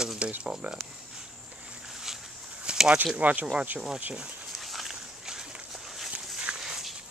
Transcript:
Of a baseball bat. Watch it, watch it, watch it, watch it.